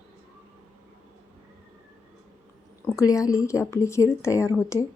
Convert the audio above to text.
उकळी आली की आपली खीर तयार होते.